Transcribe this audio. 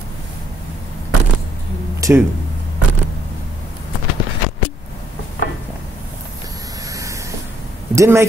2. It didn't make